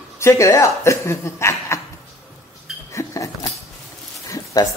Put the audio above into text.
Check it out. That's